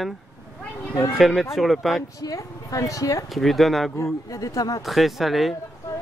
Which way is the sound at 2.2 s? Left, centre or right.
Left.